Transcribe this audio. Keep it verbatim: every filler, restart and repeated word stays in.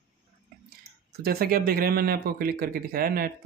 तो जैसा कि आप देख रहे हैं, मैंने आपको क्लिक करके दिखाया नेट।